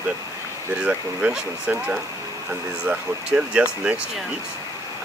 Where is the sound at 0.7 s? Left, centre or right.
Centre.